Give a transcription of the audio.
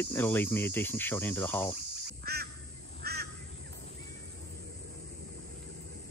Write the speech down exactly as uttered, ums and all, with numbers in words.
It'll leave me a decent shot into the hole.